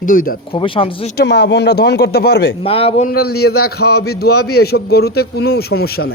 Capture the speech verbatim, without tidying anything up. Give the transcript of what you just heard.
দুই দাঁত। খুবই শান্তশিষ্ট, মা বোনরা দহন করতে পারবে। মা বোনরা নিয়ে যা খাওয়াবি দোয়াবি, এসব গরুতে কোনো সমস্যা নাই।